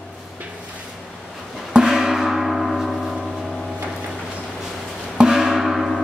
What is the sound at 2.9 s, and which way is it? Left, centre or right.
Gong, centre.